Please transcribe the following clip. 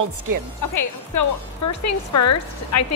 Skin. Okay, so first things first, I think.